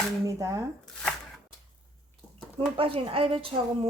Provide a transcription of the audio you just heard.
입니다. 물 빠진 알배추하고.